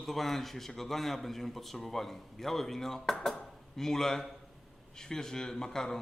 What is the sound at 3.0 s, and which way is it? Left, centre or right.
Speech, left.